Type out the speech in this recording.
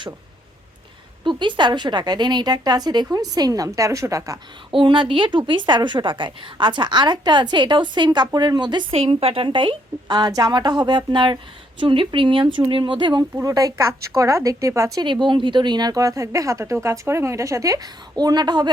Two piece 1300 টাকায়। দেন এটা একটা আছে দেখুন, সেম দাম 1300 টাকা, ওড়না দিয়ে টু পিস 1300 টাকায়। আচ্ছা, আর একটা আছে, এটাও সেম কাপড়ের মধ্যে, সেম প্যাটার্নটাই। জামাটা হবে আপনার চুনরি, প্রিমিয়াম চুনরির মধ্যে এবং পুরোটাই কাজ করা দেখতে পাচ্ছেন, এবং ভিতরে ইনার করা থাকবে, হাতাতেও কাজ করে, এবং এটার সাথে ওড়নাটা হবে।